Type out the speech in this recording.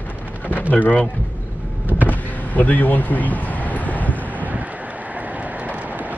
There you go. What do you want to eat?